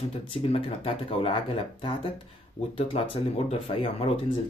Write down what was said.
انت تسيب المكنه بتاعتك أو العجلة بتاعتك وتطلع تسلم order في اي عمارة وتنزل.